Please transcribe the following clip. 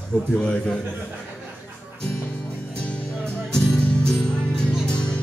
Hope you like it.